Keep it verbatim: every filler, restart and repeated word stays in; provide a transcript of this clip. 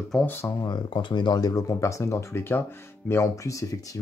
Pense, hein, quand on est dans le développement personnel dans tous les cas. Mais en plus, effectivement,